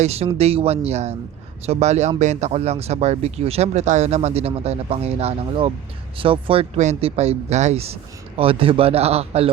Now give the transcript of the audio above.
Guys, yung day 1 yan. So, bali ang benta ko lang sa barbecue. Syempre tayo naman, di naman tayo napanghinaan ng loob. So, 425 guys. O, diba? Nakakaloka.